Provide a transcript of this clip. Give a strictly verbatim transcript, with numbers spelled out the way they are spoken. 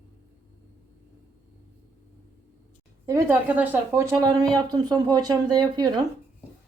Evet arkadaşlar, poğaçalarımı yaptım. Son poğaçamı da yapıyorum.